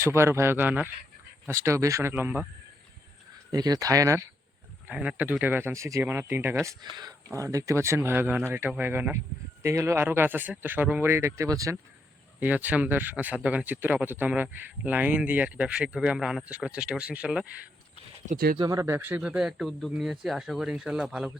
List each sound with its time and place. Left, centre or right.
0.0 s speech: right
1.5 s speech: right
3.5 s speech: right
4.9 s speech: centre
5.7 s speech: right
7.3 s speech: right
9.6 s speech: right
10.1 s speech: right
11.1 s speech: right
12.4 s speech: right
18.7 s speech: right
18.9 s speech: right
19.2 s speech: centre
19.5 s speech: centre